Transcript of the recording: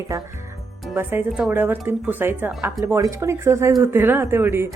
का? बसायचं चवड्यावरती आणि पुसायचं. आपल्या बॉडीची पण एक्सरसाइज होते ना तेवढी.